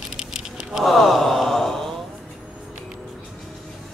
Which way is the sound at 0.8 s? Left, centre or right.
Centre.